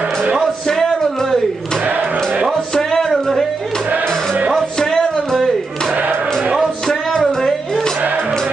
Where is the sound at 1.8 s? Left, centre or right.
Right.